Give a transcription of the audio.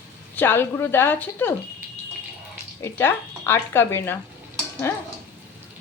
চাল গুঁড়ো দেওয়া আছে তো, এটা আটকাবে না। হ্যাঁ।